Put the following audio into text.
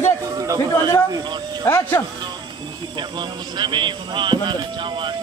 3, 2, 1, 0, action.